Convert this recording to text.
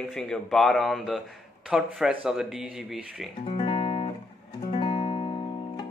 Finger bar on the third frets of the D, G, B string.